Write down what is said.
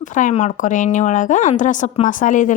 Fry ಮಾಡ್ಕೊರಿ ಎಣ್ಣೆ ಒಳಗೆ. ಅಂದ್ರೆ ಸ್ವಲ್ಪ ಮಸಾಲೆ.